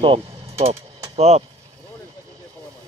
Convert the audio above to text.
Стоп, стоп, стоп.